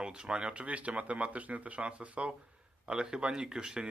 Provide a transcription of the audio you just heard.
Utrzymanie. Oczywiście matematycznie te szanse są, ale chyba nikt już się nie